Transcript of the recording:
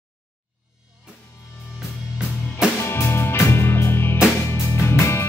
(no speech)